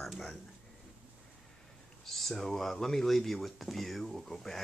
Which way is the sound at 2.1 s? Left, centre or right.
Centre.